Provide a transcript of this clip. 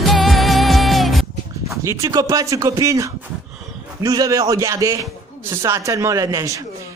Les petits copains et petites copines, nous avons regardé, ce sera tellement la neige.